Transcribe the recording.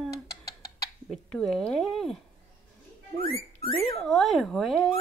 बिट्टू है बे, ओए होए।